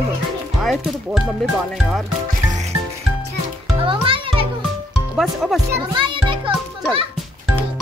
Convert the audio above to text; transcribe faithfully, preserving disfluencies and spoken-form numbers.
आयत के तो बहुत लंबे बाल हैं यार। मम्मा ये देखो। बस ओ बस मम्मा ये देखो। चल।